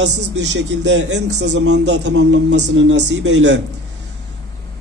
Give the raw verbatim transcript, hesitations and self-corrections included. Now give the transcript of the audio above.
Bir şekilde en kısa zamanda tamamlanmasını nasip eyle.